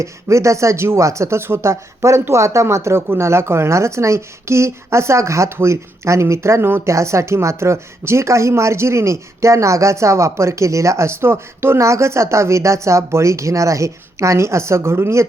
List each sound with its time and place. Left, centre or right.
0.0 s speech: right